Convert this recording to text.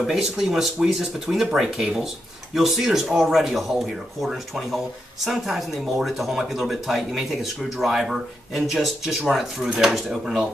Basically, you want to squeeze this between the brake cables. You'll see there's already a hole here, a 1/4 inch 20 hole. Sometimes when they mold it, the hole might be a little bit tight. You may take a screwdriver and just run it through there just to open it up.